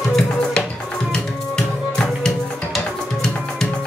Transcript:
(no speech)